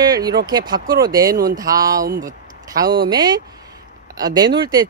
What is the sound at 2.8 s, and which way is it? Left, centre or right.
Speech, right.